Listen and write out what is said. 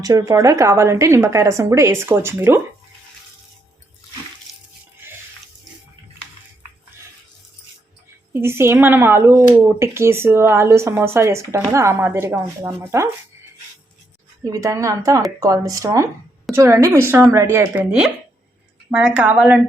Amchur powder కావాలంటే నిమ్మకాయ రసం కూడా వేసుకోవచ్చు మీరు. ఇది సేమ్ మనం ఆలు టిక్కీస్, ఆలు సమోసా చేసుకుంటాం కదా, ఆ మాదిరిగా ఉంటుంది అనమాట. ఈ విధంగా అంతా పెట్టుకోవాలి మిశ్రమం. చూడండి, మిశ్రమం రెడీ అయిపోయింది. మనకు కావాలంటే.